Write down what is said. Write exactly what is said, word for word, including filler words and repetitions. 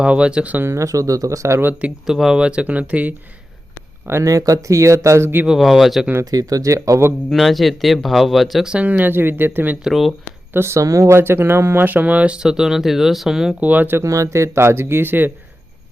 ભાવવાચક સંજ્ઞા શોધો. તો કે સાર્વત્રિક તો ભાવવાચક નથી અને કથીય, તાજગી પણ ભાવવાચક નથી. તો જે અવજ્ઞા છે તે ભાવવાચક સંજ્ઞા છે, વિદ્યાર્થી મિત્રો. તો સમૂહવાચક નામમાં સમાવેશ થતો નથી. તો સમૂહવાચકમાં તે તાજગી છે.